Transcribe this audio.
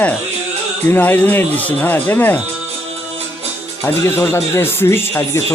Günaydın ediyorsun ha, değil mi? Hadi git orada bir de su iç. Hadi git.